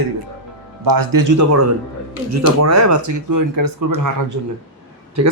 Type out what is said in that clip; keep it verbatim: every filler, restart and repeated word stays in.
দিবেন, বাঁশ দিয়ে জুতো পরাবেন, জুতো পরায় বাচ্চাকে একটু এনকারেজ করবেন হাঁটার জন্য, ঠিক আছে?